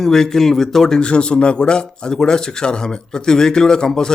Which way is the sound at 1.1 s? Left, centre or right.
Left.